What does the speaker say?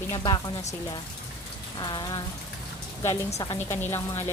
Binaba ko na sila. Galing sa kanilang mga